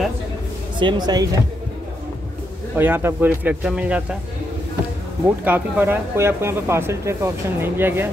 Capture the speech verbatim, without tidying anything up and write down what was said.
है, same size है। और यहाँ पे आपको रिफ्लेक्टर मिल जाता है। बूट काफ़ी बड़ा है, कोई आपको यहाँ पे पार्सल ट्रे का ऑप्शन नहीं दिया गया है।